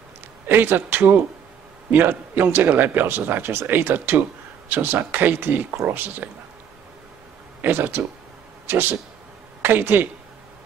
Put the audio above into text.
Eta two，你要用这个来表示它，就是 eta two 乘上 kt cross 这个，eta two 就是 kt。